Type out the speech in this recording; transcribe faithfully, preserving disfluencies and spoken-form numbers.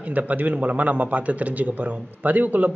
இந்த பதிவின் மூலமாக நம்ம பார்த்து தெரிஞ்சுக்க போகிறோம். பதிவுக்குள்ள.